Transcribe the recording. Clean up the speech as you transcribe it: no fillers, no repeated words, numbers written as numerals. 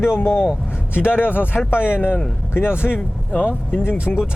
뭐 기다려서 살 바에는 그냥 수입 인증 중고차.